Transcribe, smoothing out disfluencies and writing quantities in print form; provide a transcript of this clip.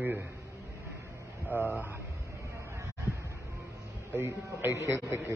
Mire, hay gente que